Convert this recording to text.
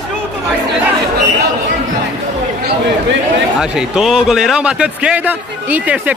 Ajeitou o goleirão, bateu de esquerda, interceptou.